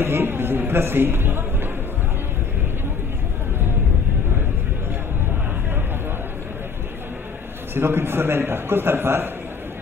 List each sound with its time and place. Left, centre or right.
0.0 s a man's voice: right
7.7 s a man's voice: right